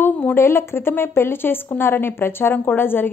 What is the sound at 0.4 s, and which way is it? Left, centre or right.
Speech, left.